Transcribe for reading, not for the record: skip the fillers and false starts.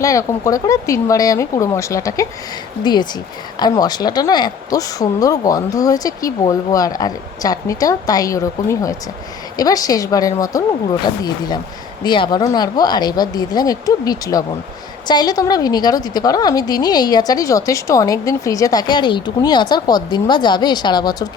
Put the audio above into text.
এরকম করে করে তিনবারে আমি পুরো মশলাটাকে দিয়েছি। আর মশলাটা না এত সুন্দর গন্ধ হয়েছে কি বলবো আর চাটনিটা তাই ওরকমই হয়েছে। এবার শেষবারের মতন গুঁড়োটা দিয়ে দিলাম, দিয়ে আবারও নাড়বো। আর এবার দিয়ে দিলাম একটু বিট লবণ। চাইলে তোমরা ভিনিগারও দিতে পারো, আমি দিনই এই আচারই যথেষ্ট, অনেক দিন ফ্রিজে থাকে। আর এইটুকুনি আচার কতদিন বা যাবে, সারা বছর।